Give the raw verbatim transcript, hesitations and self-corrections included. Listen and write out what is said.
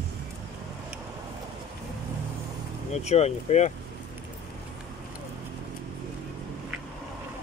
Ну чё, нихуя?